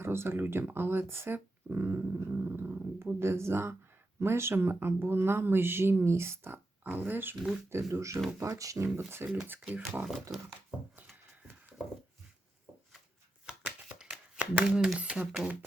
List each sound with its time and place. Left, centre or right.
0.0 s speech: right
7.7 s speech: right
8.4 s speech: right
9.0 s speech: right
13.6 s shuffling cards: right
14.0 s a sound: centre
14.9 s speech: right